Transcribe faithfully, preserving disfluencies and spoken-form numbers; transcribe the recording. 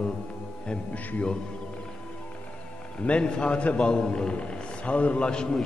Hem üşüyor. Menfaate bağımlı, sağırlaşmış.